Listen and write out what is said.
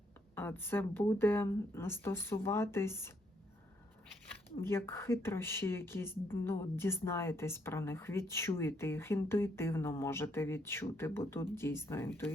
Це буде стосуватись як хитрощі якісь, ну, дізнаєтесь про них, відчуєте їх, інтуїтивно можете відчути, бо тут дійсно інтуїтивно.